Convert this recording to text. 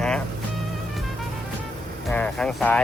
ฮะ ข้างซ้าย